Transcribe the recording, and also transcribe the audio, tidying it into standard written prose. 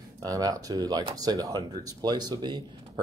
Out to, like, say the hundreds place would be.